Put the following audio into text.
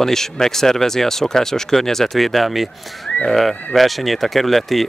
Is megszervezi a szokásos környezetvédelmi versenyét a kerületi.